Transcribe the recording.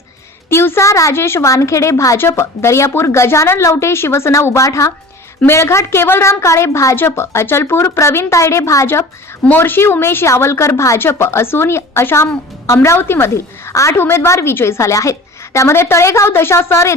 तिवसा राजेश वानखेडे भाजप, दर्यापूर गजानन लवटे शिवसेना उबाठा, मेळघाट केवलराम काळे भाजप, अचलपूर प्रवीण तायडे भाजप, मोर्शी उमेश यावलकर भाजप असून अशा अमरावतीमधील 8 उमेदवार विजयी झाले आहेत. त्यामध्ये तळेगाव दशासर.